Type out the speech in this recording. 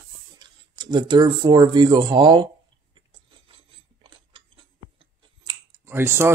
The third floor of Eagle Hall. I saw